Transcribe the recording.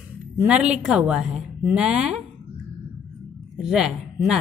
नर लिखा हुआ है, न र, नर।